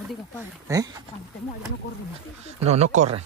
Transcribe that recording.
¿Eh? No, no corran.